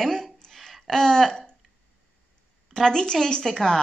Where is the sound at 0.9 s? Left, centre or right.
Centre.